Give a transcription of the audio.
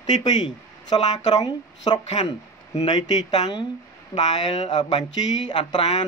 ទី2 សាលាក្រុងស្រុកខណ្ឌនៃទីតាំងដែលបញ្ជីអត្រា។